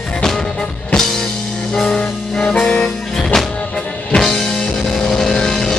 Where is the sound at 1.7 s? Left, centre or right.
Centre.